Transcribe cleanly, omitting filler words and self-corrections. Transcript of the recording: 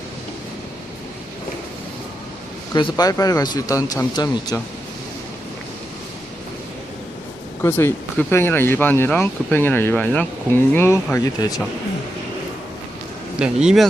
그래서 빨리빨리 갈 수 있다는 장점이 있죠. 그래서 급행이랑 일반이랑 급행이랑 일반이랑 공유하게 되죠. 네, 이면.